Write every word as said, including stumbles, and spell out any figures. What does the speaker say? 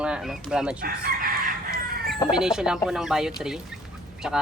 Ano, Brahma Chicks. Combination lang po ng Bio three. Tsaka